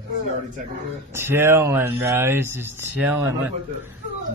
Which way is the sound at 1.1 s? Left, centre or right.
Centre.